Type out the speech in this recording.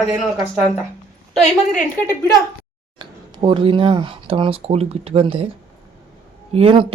ಅದೇನೋ ಕಷ್ಟ ಅಂತ. ಟೈಮ್ ಆಗಿದೆ 8 ಗಂಟೆ ಬಿಡ. ಪೂರ್ವಿನ ತೊಗೊಂಡು ಸ್ಕೂಲಿಗೆ ಬಿಟ್ಟು ಬಂದೆ. ಏನು.